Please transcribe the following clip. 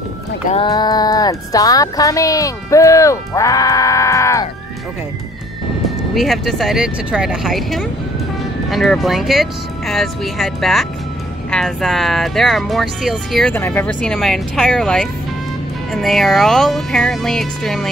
Oh my God, stop coming, boo! Rawr! Okay. We have decided to try to hide him under a blanket as we head back, as there are more seals here than I've ever seen in my entire life, and they are all apparently extremely